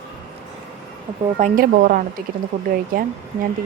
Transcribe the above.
അപ്പോൾ ഭയങ്കര ബോറാണ് ഒറ്റയ്ക്കിരുന്ന് ഫുഡ് കഴിക്കാൻ. ഞാൻ.